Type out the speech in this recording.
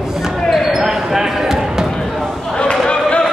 Nice back.